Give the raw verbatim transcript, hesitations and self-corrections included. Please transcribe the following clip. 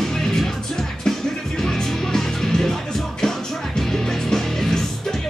Make contact, and if you interact, your life is on contract. Your best bet is to stay.